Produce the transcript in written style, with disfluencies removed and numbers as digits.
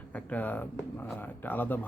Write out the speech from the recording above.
একটা আলাদা।